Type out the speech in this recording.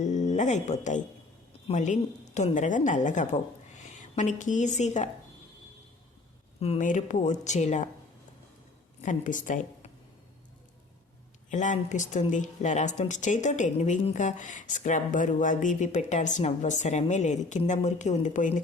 తెల్లగా అయిపోతాయి, మళ్ళీ తొందరగా నల్లగా అవ్వవు. మనకి ఈజీగా మెరుపు వచ్చేలా కనిపిస్తాయి. ఎలా అనిపిస్తుంది ఇలా రాస్తుంటే? చేయితోటి నువ్వు ఇంకా స్క్రబ్బరు అవి ఇవి పెట్టాల్సిన అవసరమే లేదు. కింద మురికి ఉండిపోయింది.